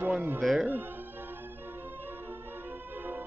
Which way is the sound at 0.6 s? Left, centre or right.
Right.